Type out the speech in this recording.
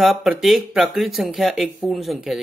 प्रत्येक प्राकृतिक संख्या एक पूर्ण संख्या।